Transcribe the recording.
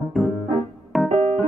(no speech)